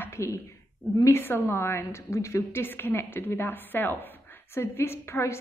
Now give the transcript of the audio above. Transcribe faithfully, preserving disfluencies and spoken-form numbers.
Happy, misaligned, we feel disconnected with ourselves. So this process